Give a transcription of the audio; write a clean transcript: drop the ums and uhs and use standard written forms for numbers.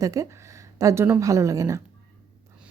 থাকে, তার জন্য ভালো লাগে না।